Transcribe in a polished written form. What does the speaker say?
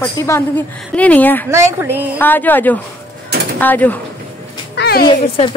पट्टी बांधूंगी। नहीं नहीं है, नहीं खुली। आ जाओ आ जाओ आ जाओ। फिर सर।